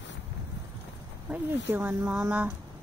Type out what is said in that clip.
What are you doing, Mama?